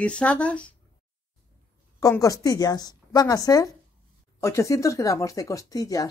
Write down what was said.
Guisadas con costillas. Van a ser 800 gramos de costillas.